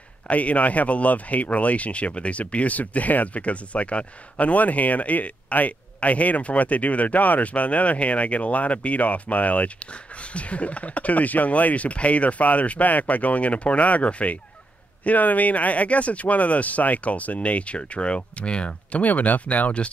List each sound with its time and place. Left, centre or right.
0.3 s speech: left